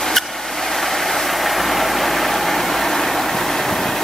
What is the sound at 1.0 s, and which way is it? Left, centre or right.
Vehicle, centre.